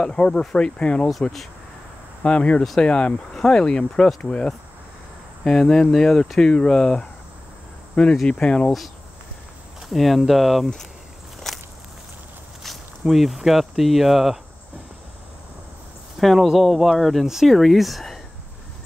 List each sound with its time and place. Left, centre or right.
0.0 s speech: centre
2.2 s speech: centre
9.8 s speech: centre
11.3 s walk: centre
12.6 s speech: centre
16.2 s speech: centre